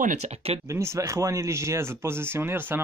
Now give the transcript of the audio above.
ونتأكد. بالنسبة إخواني لجهاز ال positionneur.